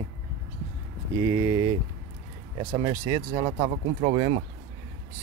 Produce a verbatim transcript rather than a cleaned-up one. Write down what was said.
E essa Mercedes, ela tava com um problema.